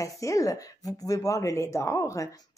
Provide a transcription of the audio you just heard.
Facile, vous pouvez boire le lait d'or.